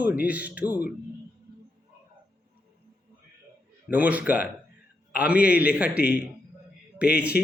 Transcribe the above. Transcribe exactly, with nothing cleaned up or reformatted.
নিষ্ঠুর। নমস্কার, আমি এই লেখাটি পেয়েছি।